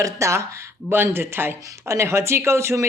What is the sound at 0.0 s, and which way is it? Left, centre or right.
Speech, right.